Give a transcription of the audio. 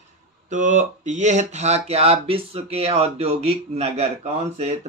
तो यह था क्या विश्व के औद्योगिक नगर कौन से? तो